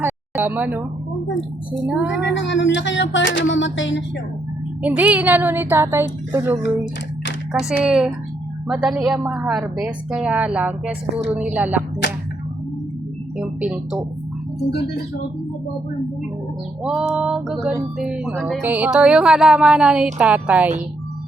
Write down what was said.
Halaman, no? Ang ganda, Sina? ang ganda ng ano nila, kaya parang namamatay na siya. Oh. Hindi, inano ni tatay tuloy. Kasi madali ang ma-harvest. Kaya lang, kaya siguro nilalak niya yung pinto. Ang ganda na siya. Ang mababa ng buhay. Oh, gaganding. Maganda yung Okay, ito yung halaman na ni tatay.